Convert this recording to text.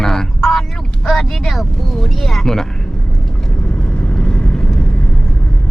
นะ ออนลูกเอิญที่เดอปูเนี่ย นู่นน่ะ